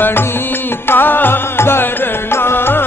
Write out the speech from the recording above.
का धरना।